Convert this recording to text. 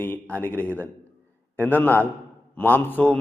നീ അനുഗ്രഹീതൻ. എന്തെന്നാൽ മാംസവും